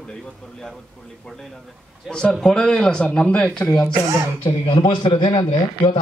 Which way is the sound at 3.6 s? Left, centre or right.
Left.